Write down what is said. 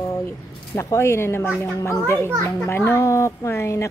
Nako, ayun na naman yung mandirigmang manok. Ay,